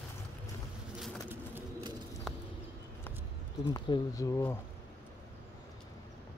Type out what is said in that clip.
Didn't feel as though.